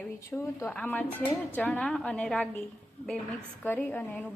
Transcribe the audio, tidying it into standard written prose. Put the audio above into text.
છું. તો આમાં છે ચણા અને રાગી બે મિક્સ કરી અને એનું.